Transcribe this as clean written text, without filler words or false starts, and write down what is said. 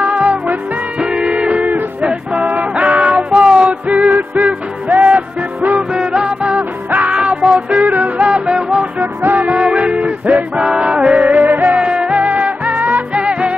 With me. Please take my hand. I want you to let me prove that I want you to love me. Won't you come on with me? Take my hand.